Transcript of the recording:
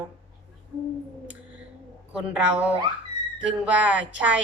คนเราถึงว่าใช่